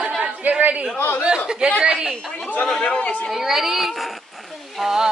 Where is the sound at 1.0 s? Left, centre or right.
Left.